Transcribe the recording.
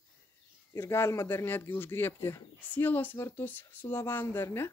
Ir galima dar netgi užgriebti sielos vartus su lavanda, ar ne?